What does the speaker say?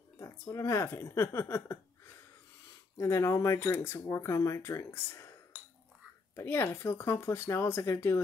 That's what I'm having. And then all my drinks, work on my drinks. But yeah, I feel accomplished now. All I gotta do